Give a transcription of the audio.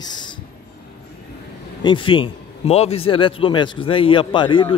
Enfim, móveis e eletrodomésticos, né? E aparelhos.